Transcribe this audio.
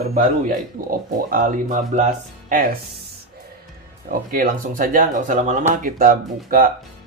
Terbaru, yaitu Oppo A15s. Oke, langsung saja, nggak usah lama-lama, kita buka.